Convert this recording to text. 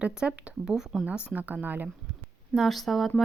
Рецепт був у нас на каналі. Наш салат.